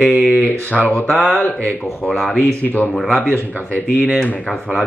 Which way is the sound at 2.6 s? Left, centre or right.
Left.